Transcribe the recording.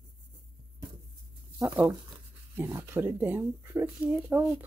Uh-oh. And I put it down crooked. Oh,